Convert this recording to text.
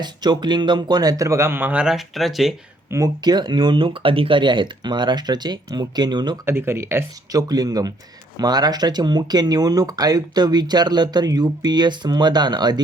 S Chockalingam कोण आहेत? तर बघा, महाराष्ट्राचे मुख्य निवडणूक अधिकारी आहेत. महाराष्ट्राचे मुख्य निवडणूक अधिकारी एस चोकलिंगम. महाराष्ट्राचे मुख्य निवडणूक आयुक्त विचारलं तर UPS Madan.